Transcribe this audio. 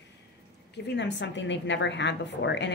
Giving them something they've never had before. And